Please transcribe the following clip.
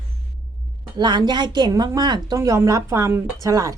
หลานยายเก่งมากๆ ต้องยอมรับความฉลาด